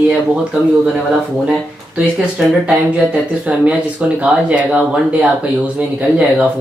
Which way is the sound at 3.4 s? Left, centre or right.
Centre.